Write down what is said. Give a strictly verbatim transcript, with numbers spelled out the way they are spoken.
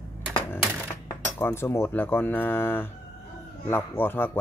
Đấy. Con số một là con uh, lọc gọt hoa quả.